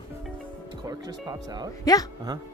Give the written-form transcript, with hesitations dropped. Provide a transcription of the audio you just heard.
Cork just pops out? Yeah. Uh-huh.